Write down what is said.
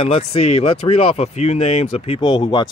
And let's see, let's read off a few names of people who watch